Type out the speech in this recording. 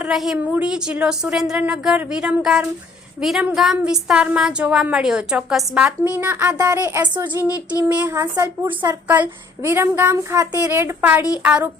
રહે મૂડી, જિલ્લો સુરેન્દ્રનગર, વિરમગામ વિસ્તારમાં જોવા મળ્યો. ચોક્કસ બાતમીના આધારે એસઓજીની ટીમે હાંસલપુર સર્કલ, વિરમગામ ખાતે રેડ પાડી આરોપી.